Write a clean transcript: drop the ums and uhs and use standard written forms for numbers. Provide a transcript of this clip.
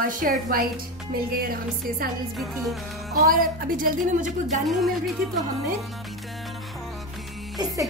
Shirt white मिल गई आराम से, सैंडल्स भी थी। और अभी जल्दी में मुझे कोई गन नहीं मिल रही थी तो हमने इससे।